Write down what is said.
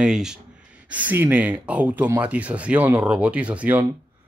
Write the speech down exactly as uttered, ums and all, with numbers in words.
Cine, automatización o robotización.